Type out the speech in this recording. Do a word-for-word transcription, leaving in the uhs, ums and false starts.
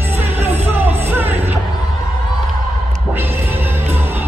Sing your song, sing!